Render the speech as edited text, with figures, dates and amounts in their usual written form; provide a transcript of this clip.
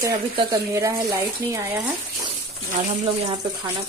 अभी तक अंधेरा है, लाइट नहीं आया है और हम लोग यहाँ पे खाना।